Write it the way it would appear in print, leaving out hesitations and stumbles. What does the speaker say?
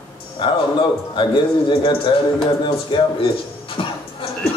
I don't know. I guess he just got tired of his goddamn scalp itching.